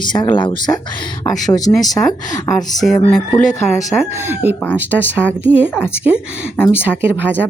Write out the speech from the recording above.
শাক, লাউ শাক আর সজনে শাক আর সে মানে কুলেখাড়া শাক, এই 5টা শাক দিয়ে আজকে আমি শাকের ভাজা।